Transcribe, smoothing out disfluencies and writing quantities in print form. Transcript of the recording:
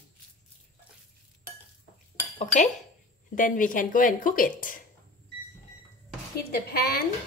Okay, then we can go and cook it. Heat the pan.